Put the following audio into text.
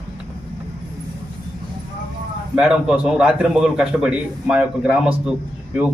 Madam కోసం రాత్రింబగళ్ళు కష్టపడి మా యొక్క గ్రామస్తు యువ.